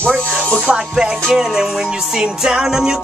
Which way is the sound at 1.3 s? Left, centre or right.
Centre.